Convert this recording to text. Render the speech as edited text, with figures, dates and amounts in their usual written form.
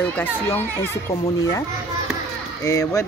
Educación en su comunidad? Bueno.